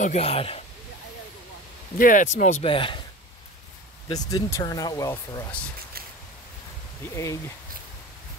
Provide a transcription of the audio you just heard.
Oh God. Yeah, it smells bad. This didn't turn out well for us. The egg.